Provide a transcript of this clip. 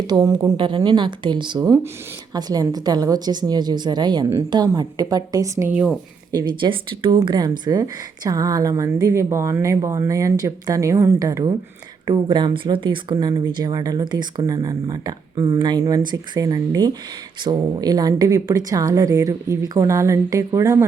తోముకుంటారని నాకు తెలుసు. అసలు ఎంత తెల్లగా వచ్చేసినాయో చూసారా, ఎంత మట్టి పట్టేసినాయో. ఇవి జస్ట్ 2 గ్రామ్స్. చాలామంది ఇవి బాగున్నాయి బాగున్నాయి అని చెప్తానే ఉంటారు. 2 గ్రామ్స్లో తీసుకున్నాను, విజయవాడలో తీసుకున్నాను అనమాట. 916 ఏనండి. సో ఇలాంటివి ఇప్పుడు చాలా రేరు. ఇవి కొనాలంటే కూడా.